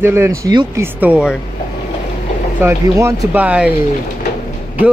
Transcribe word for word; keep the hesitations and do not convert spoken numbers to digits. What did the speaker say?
Netherlands Yuki store. So if you want to buy